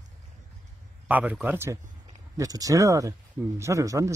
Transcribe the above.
Bare hvad du gør det til. Hvis du tillader det, så er det jo sådan, det.